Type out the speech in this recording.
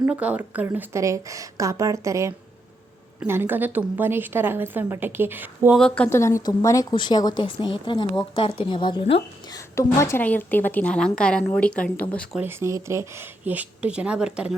ಅವ್ರು ಕರುಣಿಸ್ತಾರೆ, ಕಾಪಾಡ್ತಾರೆ. ನನಗಂತೂ ತುಂಬಾ ಇಷ್ಟ ರಾಘವೇಂದ್ರ ಸ್ವಾಮಿ ಮಠಕ್ಕೆ ಹೋಗೋಕ್ಕಂತೂ ನನಗೆ ತುಂಬಾ ಖುಷಿಯಾಗುತ್ತೆ ಸ್ನೇಹಿತರೆ. ನಾನು ಹೋಗ್ತಾ ಇರ್ತೀನಿ ಯಾವಾಗ್ಲೂ. ತುಂಬ ಚೆನ್ನಾಗಿರುತ್ತೆ ಇವತ್ತಿನ ಅಲಂಕಾರ ನೋಡಿ ಕಣ್ ತುಂಬಿಸ್ಕೊಳ್ಳಿ ಸ್ನೇಹಿತರೆ. ಎಷ್ಟು ಜನ ಬರ್ತಾರೆ ನೋಡಿ.